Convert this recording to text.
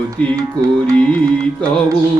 করি তব।